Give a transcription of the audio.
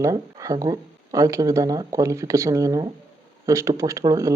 ಹಾಗೂ ಆಯ್ಕೆ ವಿಧಾನ, ಕ್ವಾಲಿಫಿಕೇಷನ್ ಏನು, ಎಷ್ಟು ಪೋಸ್ಟ್ಗಳು ಎಲ್ಲ.